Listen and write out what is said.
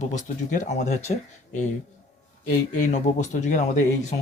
নব্যপ্রস্তর যুগের আমাদের হচ্ছে এই এই এই নব্যপ্রস্তর যুগের আমাদের এই সমস্ত।